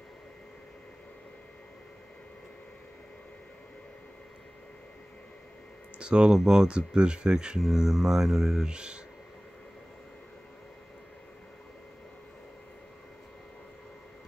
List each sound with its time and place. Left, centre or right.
5.9 s speech: centre
7.6 s speech: centre
8.6 s speech: centre